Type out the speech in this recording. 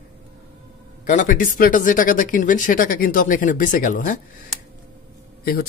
কারণ আপনি ডিসপ্লেটা যে টাকাতে কিনবেন সে টাকা কিন্তু আপনি এখানে বেঁচে গেল। হ্যাঁ, এই হচ্ছে।